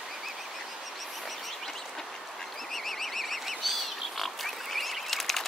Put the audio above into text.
(no speech)